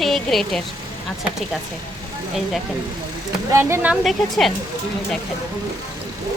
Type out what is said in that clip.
এ গ্রেডের। আচ্ছা ঠিক আছে, এই দেখেন ব্র্যান্ডের নাম দেখেছেন, দেখেন।